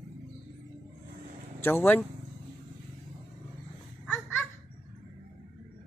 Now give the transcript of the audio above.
ចុះវិញ។